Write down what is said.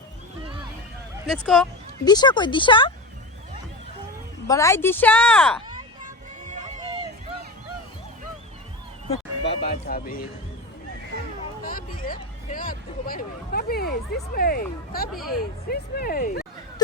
Let's go. Disha কই? দিশা বলাই, দিশা। Bye bye, Tabi. Tabi, this way. Tabi, this way.